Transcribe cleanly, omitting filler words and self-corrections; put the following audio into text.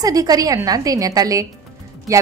अधिकारी यांना देण्यात आले. या.